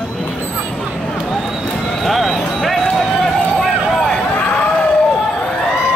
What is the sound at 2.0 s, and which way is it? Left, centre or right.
Clip-clop, centre.